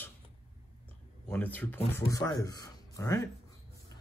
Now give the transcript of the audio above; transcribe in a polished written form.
183.45. All right.